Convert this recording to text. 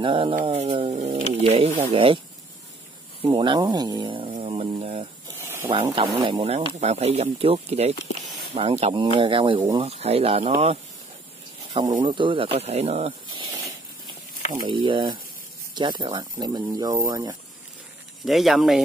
Nó dễ ra rễ. Cái mùa nắng thì mình các bạn trồng cái này mùa nắng các bạn phải giâm trước, chứ để bạn trồng ra ngoài ruộng có thể là nó không đủ nước tưới là có thể nó bị chết các bạn. Để mình vô nha. Để giâm này.